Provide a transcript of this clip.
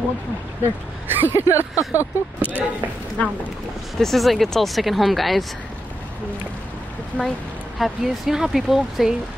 There. You're not home. Now I'm gonna go. This is like it's all second home, guys. Yeah. It's my happiest. You know how people say